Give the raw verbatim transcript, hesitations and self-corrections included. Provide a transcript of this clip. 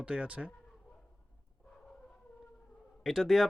মতোই আছে। এটা দিয়ে।